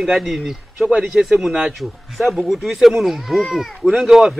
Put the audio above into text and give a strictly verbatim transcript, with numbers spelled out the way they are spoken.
Ngadini chokwadi chese munacho. Sabhuku, kuti uise munhu mubhuku unenge.